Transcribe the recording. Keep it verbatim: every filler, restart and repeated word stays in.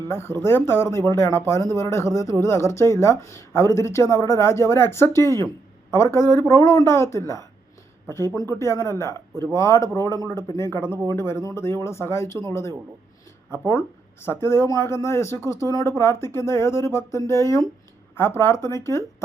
ഹൃദയം തകർന്ന് ഇവളുടെയാണ്. ആ പതിനൊന്ന് പേരുടെ ഹൃദയത്തിൽ ഒരു തകർച്ചയില്ല. അവർ തിരിച്ചു ചെന്ന് അവരുടെ രാജ്യം അവരെ അക്സെപ്റ്റ് ചെയ്യും, അവർക്കതിലൊരു പ്രോബ്ലം ഉണ്ടാകത്തില്ല. പക്ഷേ ഈ പെൺകുട്ടി അങ്ങനല്ല, ഒരുപാട് പ്രോബ്ലങ്ങളിലൂടെ പിന്നെയും കടന്നു പോകേണ്ടി വരുന്നതുകൊണ്ട് ദൈവം അവളെ സഹായിച്ചു എന്നുള്ളതേ ഉള്ളൂ. അപ്പോൾ സത്യദൈവമാകുന്ന യേശുക്രിസ്തുവിനോട് പ്രാർത്ഥിക്കുന്ന ഏതൊരു ഭക്തന്റെയും ആ പ്രാർത്ഥനയ്ക്ക്.